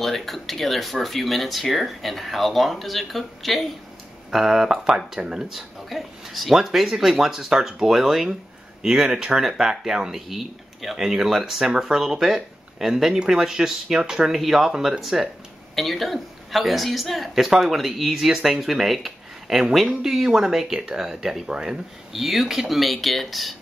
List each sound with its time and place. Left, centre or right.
0.0 s speech: centre
22.1 s speech: centre